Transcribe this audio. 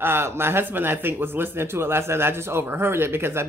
My husband, I think, was listening to it last night. I just overheard it because I've